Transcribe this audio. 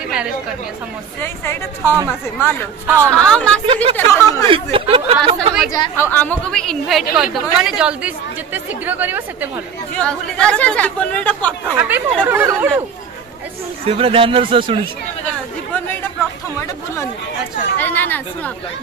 Marriage କରିନିଅ ସମସ୍ତେ। ସେଇଟା 6 ମାସ ମାଲୋ, 6 ମାସ ଭିତରେ। ଆଉ ଆମକୁ ବି ଇନଭାଇଟ୍ କରିଦବ, ମାନେ ଜଲ୍ଦି ଯେତେ ଶୀଘ୍ର କରିବ ସେତେ ଭଲ। ଝିଅ ଭୁଲି ଯାଅ, ଜୀବନରେ ଏଇଟା ପ୍ରଥମ। ସେ ପୁରା ଧ୍ୟାନର ସହ ଶୁଣୁଛି। ଜୀବନରେ ଏଇଟା ପ୍ରଥମ, ଏଇଟା ଭୁଲନି। ଆଚ୍ଛା। ଆରେ ନା ନା, ଶୁଣ।